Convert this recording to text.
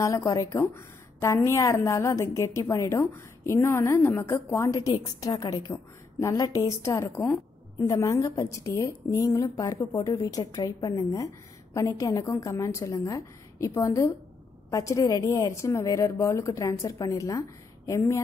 குறைக்கும், தண்ணியாக இருந்தாலும் அது கெட்டி பண்ணிடும். இன்னொன்று நமக்கு குவான்டிட்டி எக்ஸ்ட்ரா கிடைக்கும், நல்லா டேஸ்ட்டாக இருக்கும். இந்த மாங்காய் பச்சடியை நீங்களும் பருப்பு போட்டு வீட்டில் ட்ரை பண்ணுங்கள். பண்ணிவிட்டு எனக்கும் கமெண்ட் சொல்லுங்கள். இப்போ வந்து பச்சடி ரெடி ஆயிடுச்சு. நம்ம வேற ஒரு பவுலுக்கு ட்ரான்ஸ்ஃபர் பண்ணிடலாம். எம்மியான.